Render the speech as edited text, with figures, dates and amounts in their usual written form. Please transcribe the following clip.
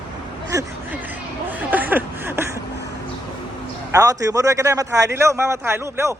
เอาถือมาด้วยก็ได้มาถ่ายดิเร็วมาถ่ายรูปเร็ว